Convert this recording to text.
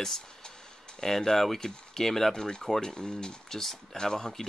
And we could game it up and record it and just have a hunky.